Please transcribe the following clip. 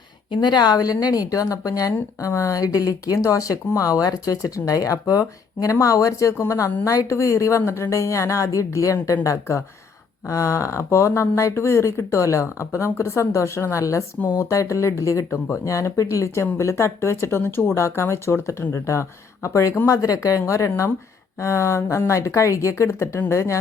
ഇന്ന് രാവിലെ തന്നെ എണീറ്റ് വന്നപ്പോൾ ഞാൻ ഇഡ്ഡലിക്കും ദോശക്കും മാവ് അരച്ച് വെച്ചിട്ടുണ്ടായി. അപ്പോൾ ഇങ്ങനെ മാവ് അരച്ച് വെക്കുമ്പോൾ നന്നായിട്ട് വീറി വന്നിട്ടുണ്ടെങ്കിൽ ഞാൻ ആദ്യം ഇഡ്ഡലി എന്നിട്ട് ഉണ്ടാക്കുക. അപ്പോൾ നന്നായിട്ട് വീറി കിട്ടുമല്ലോ. അപ്പോൾ നമുക്കൊരു സന്തോഷമാണ് നല്ല സ്മൂത്തായിട്ടുള്ള ഇഡ്ഡലി കിട്ടുമ്പോൾ. ഞാനിപ്പോൾ ഇഡ്ഡലി ചെമ്പിൽ തട്ട് വെച്ചിട്ടൊന്ന് ചൂടാക്കാൻ വെച്ച് കൊടുത്തിട്ടുണ്ട് കേട്ടോ. അപ്പോഴേക്കും മധുരക്കിഴങ്ങ് ഒരെണ്ണം നന്നായിട്ട് കഴുകിയൊക്കെ എടുത്തിട്ടുണ്ട്. ഞാൻ.